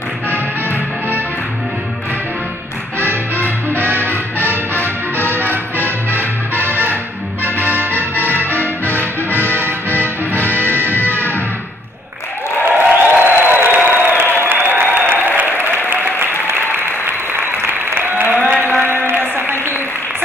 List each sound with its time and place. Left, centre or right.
3.0 s music: right
4.0 s music: left
7.6 s music: right
8.5 s music: left
10.5 s music: left
12.6 s a sound: right
14.5 s applause: right
18.3 s a sound: right